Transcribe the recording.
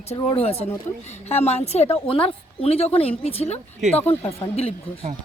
Road হয়েছে নতুন, হ্যাঁ মানছি এটা ওনার, উনি যখন এমপি ছিলেন তখনকার ফান্ড, দিলীপ ঘোষ।